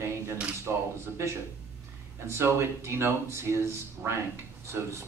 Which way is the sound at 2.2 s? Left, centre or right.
Right.